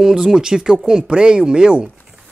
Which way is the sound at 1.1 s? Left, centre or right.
Right.